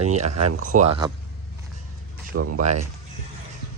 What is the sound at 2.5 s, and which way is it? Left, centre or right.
Speech, centre.